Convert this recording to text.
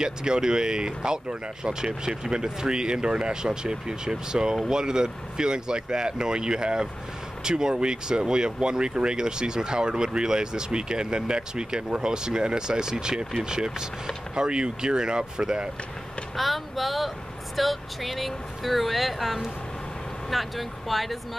Yet to go to a outdoor national championship. You've been to 3 indoor national championships. So what are the feelings like that, knowing you have 2 more weeks? We have 1 week of regular season with Howard Wood Relays this weekend. Then next weekend we're hosting the NSIC championships. How are you gearing up for that? Well, still training through it. Not doing quite as much.